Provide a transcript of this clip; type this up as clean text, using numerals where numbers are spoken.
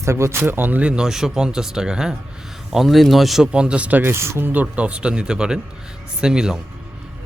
থাকবে হচ্ছে অনলি 950 টাকা। হ্যাঁ, অনলি 950 টাকায় সুন্দর টপসটা নিতে পারেন, সেমি লং।